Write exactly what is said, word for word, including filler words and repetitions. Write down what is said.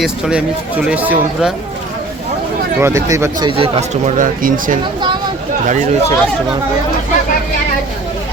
স্টলে আমি চলে এসেছি বন্ধুরা, তোমরা দেখতেই পাচ্ছ এই যে কাস্টমাররা কিনছেন, দাঁড়িয়ে রয়েছে কাস্টমার।